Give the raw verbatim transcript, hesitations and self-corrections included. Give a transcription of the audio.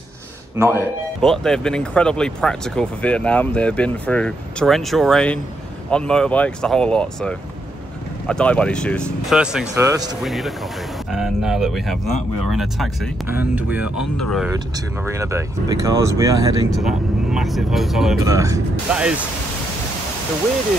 Not it. But they've been incredibly practical for Vietnam. They've been through torrential rain, on motorbikes, the whole lot, so I die by these shoes. First things first, we need a coffee. And now that we have that, we are in a taxi and we are on the road to Marina Bay because we are heading to that massive hotel over there. That is the weirdest